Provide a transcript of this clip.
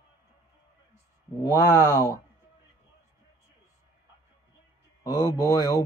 Wow. Oh boy, oh